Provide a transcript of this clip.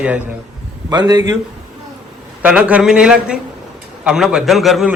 જાય છે. બંધ થઈ ગયું. તને ગરમી નહીં લાગતી? હમણાં બધાને ગરમી.